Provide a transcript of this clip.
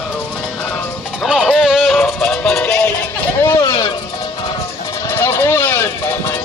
Come on, forward. Forward. Now forward.